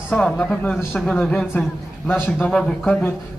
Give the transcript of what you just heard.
Są, na pewno jest jeszcze wiele więcej naszych domowych kobiet.